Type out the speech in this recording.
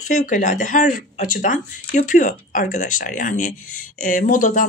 Fevkalade her açıdan yapıyor arkadaşlar. Yani modadan